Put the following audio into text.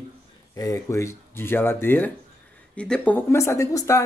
Coisa de geladeira. E depois vou começar a degustar.